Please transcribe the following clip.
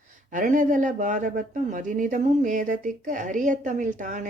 அருணதள பாதபத்மம் மதிநிதமும் வேதத்திக்கு அரிய தமிழ் தான.